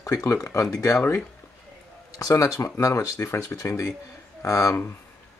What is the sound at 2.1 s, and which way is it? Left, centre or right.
Speech, left.